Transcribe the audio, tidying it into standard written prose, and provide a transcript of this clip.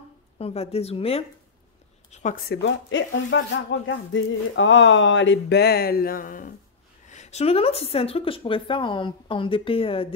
On va dézoomer. Je crois que c'est bon. Et on va la regarder. Oh, elle est belle. Je me demande si c'est un truc que je pourrais faire en DP.